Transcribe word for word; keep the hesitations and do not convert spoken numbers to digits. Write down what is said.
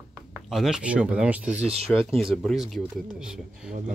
А знаешь почему? Потому что здесь еще от низа брызги, вот это все. Вода.